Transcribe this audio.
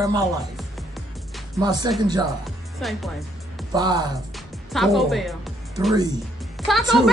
In my life. My second job. Safeway. 5, 4, Taco Bell. 3, Taco 2.